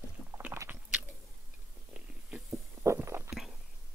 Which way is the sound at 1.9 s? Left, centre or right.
Right.